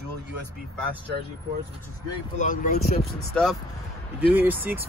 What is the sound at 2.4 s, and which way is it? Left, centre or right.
Speech, left.